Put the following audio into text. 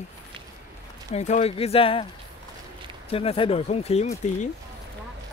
Thôi cứ ra cho nó thay đổi không khí một tí.